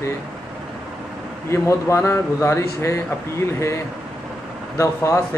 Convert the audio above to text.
ये मोअद्दबाना गुजारिश है, अपील है, दरख्वास्त।